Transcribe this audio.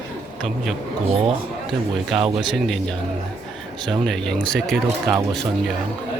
咁若果啲回教嘅青年人想嚟認識基督教嘅信仰，